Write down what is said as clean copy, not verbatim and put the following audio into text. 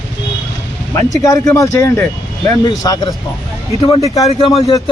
మంచి కార్యక్రమాలు చేయండి, మేము మీకు సహకరిస్తాం. ఇటువంటి కార్యక్రమాలు చేస్తే.